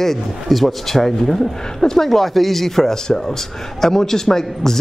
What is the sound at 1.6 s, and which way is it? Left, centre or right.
Speech, centre.